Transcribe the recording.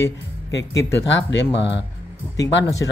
cái kim tự tháp để mà tiếng bass nó sẽ.